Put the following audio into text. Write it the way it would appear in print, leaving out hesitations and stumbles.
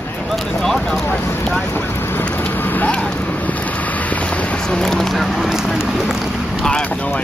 Let the dog out. The guy went back. So what was that? What were they trying to do? I have no idea.